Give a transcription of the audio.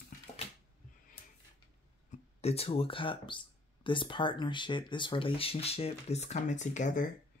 The Two of Cups, this partnership, this relationship, this coming together.